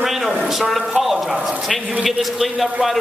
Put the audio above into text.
Ran over and started apologizing, saying he would get this cleaned up right.